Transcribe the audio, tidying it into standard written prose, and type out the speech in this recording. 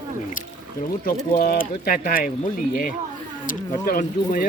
Ces los muab tso kua rau tais tais muab lim, coj los ntsuj mas.